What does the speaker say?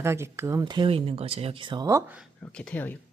나가게끔 되어 있는 거죠. 여기서 이렇게 되어 있고.